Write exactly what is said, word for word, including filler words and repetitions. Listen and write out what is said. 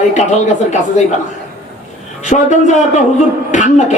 এই কাঁঠাল গাছের কাছে যাইবা না। শয়তান যায়, হুজুর খান না কেন?